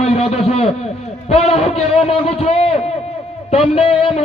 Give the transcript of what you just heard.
ઈરાદો છે. પણ હું કહેવા માંગુ છું તમને એમ.